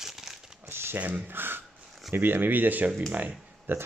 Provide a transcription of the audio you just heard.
A sham. Maybe that should be the